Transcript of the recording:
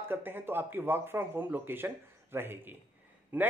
करते हैं तो आपकी work from home location रहेगी।